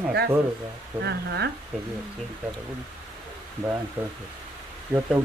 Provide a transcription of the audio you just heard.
Todo, va, todo. Ajá. Sería 100 cada uno. Va, entonces, yo tengo.